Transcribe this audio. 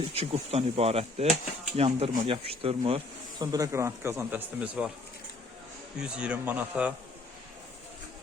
İki qupdan ibarətdir. Yandırmır, yapışdırmır. Sonra belə qranit qazan dəstimiz var. 120 manata.